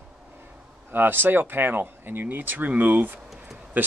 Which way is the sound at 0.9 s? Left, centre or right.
Right.